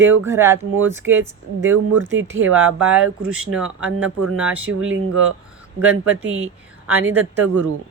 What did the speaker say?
देवघरात मोजकेच देवमूर्ती ठेवा. बाळकृष्ण, अन्नपूर्णा, शिवलिंग, गणपती आणि दत्तगुरू.